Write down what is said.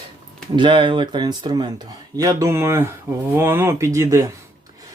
Для електроінструменту. Я думаю, воно підійде.